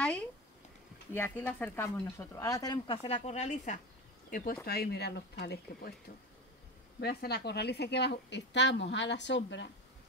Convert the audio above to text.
Ahí y aquí la acercamos nosotros. Ahora tenemos que hacer la corraliza. He puesto ahí, mirad los pales que he puesto. Voy a hacer la corraliza aquí abajo. Estamos a la sombra.